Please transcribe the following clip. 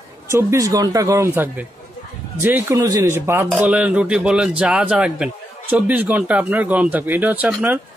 24 ঘন্টা গরম থাকবে। যে কোনো জিনিস, ভাত বলেন, রুটি বলেন, যা যা রাখবেন 24 ঘন্টা আপনার গরম থাকবে। এটা হচ্ছে আপনার।